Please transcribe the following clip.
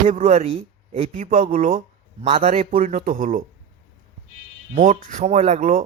ফেব্রুয়ারি এই পিউপাগুলো মাদারে পরিণত হলো। মোট সময় লাগলো।